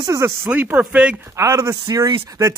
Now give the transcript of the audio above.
This is a sleeper fig out of the series that